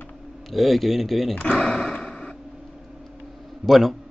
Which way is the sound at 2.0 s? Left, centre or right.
Centre.